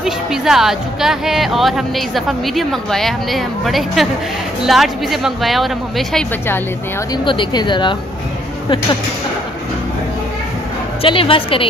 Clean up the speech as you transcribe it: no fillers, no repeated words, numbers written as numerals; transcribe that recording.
Fish pizza आ चुका है और हमने इस दफ़ा मीडियम मंगवाया है, हम बड़े लार्ज पिज़्ज़े मंगवाया और हम हमेशा ही बचा लेते हैं। और इनको देखें ज़रा। चलिए बस करें।